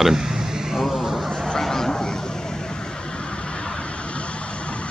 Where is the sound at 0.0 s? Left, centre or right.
Centre.